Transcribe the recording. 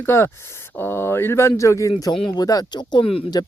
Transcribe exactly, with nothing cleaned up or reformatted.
그러니까 어, 일반적인 경우보다 조금 이제.